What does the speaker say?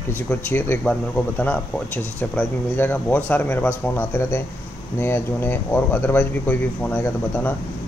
किसी को चाहिए तो एक बार मेरे को बताना, आपको अच्छे से अच्छे प्राइस में मिल जाएगा। बहुत सारे मेरे पास फ़ोन आते रहते हैं नए जूने, और अदरवाइज़ भी कोई भी फ़ोन आएगा तो बताना।